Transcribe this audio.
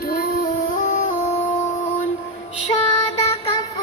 সাদা।